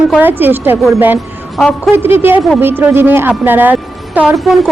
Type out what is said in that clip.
করার চেষ্টা করবেন। অক্ষয় তৃতীয়ার পবিত্র দিনে আপনারা তর্পণ।